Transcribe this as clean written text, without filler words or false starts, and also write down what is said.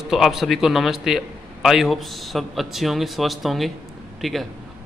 तो आप सभी को नमस्ते। I hope सब अच्छे होंगे, स्वस्थ होंगे, ठीक है।